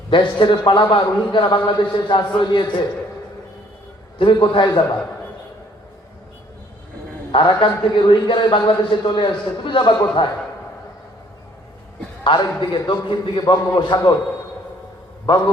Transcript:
দেশ ছেড়ে পালাবা, রোহিঙ্গারা বাংলাদেশে এসে আশ্রয় নিয়েছে, তুমি কোথায় যাবা? আরাকান থেকে রোহিঙ্গারাই বাংলাদেশে চলে আসছে, তুমি যাবা কোথায়? আরেকদিকে দক্ষিণ দিকে বঙ্গোপসাগর।